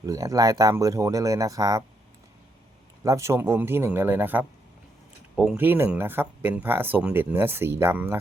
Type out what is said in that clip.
หรือ add ไลน์ตามเบอร์โทรได้เลยนะครับ รับชมองค์ที่ 1 ได้เลยนะครับ องค์ที่1นะครับเป็นพระสมเด็จเนื้อสีดำนะ